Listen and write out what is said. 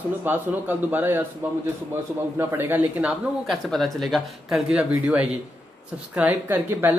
सुनो, बात सुनो, कल दोबारा यार सुबह मुझे सुबह सुबह उठना पड़ेगा, लेकिन आप लोगों को कैसे पता चलेगा कल की जब वीडियो आएगी? सब्सक्राइब करके बेल।